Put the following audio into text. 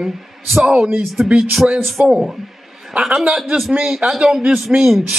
Saul needs to be transformed. I don't just mean